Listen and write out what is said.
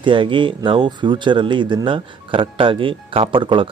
ರೀತಿಯಾಗಿ ನಾವು ಫ್ಯೂಚರಲ್ಲಿ ಇದನ್ನು ಕರೆಕ್ಟಾಗಿ ಕಾಪಾಡ್ಕೊಳ್ಳೋಕೆ.